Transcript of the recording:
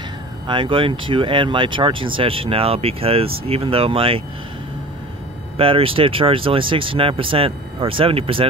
I'm going to end my charging session now because even though my battery state of charge is only 69% or 70%,